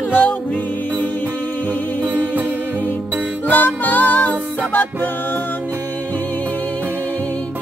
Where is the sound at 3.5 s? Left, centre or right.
Left.